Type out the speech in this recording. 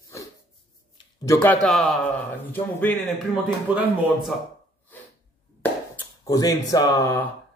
Giocata, diciamo, bene nel primo tempo dal Monza. Cosenza.